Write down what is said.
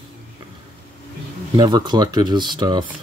Never collected his stuff.